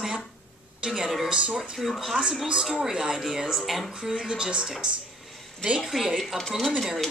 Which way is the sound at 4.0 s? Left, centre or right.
Centre.